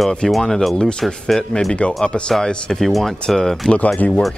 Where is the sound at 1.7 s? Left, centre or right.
Left.